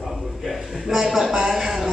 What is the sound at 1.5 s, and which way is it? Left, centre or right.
Speech, centre.